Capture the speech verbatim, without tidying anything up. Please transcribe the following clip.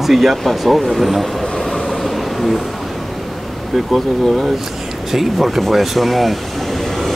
Si ya pasó, ¿verdad? No. Sí. Qué cosas, ¿verdad? Sí, porque pues eso no.